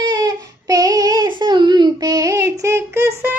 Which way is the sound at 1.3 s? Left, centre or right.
Right.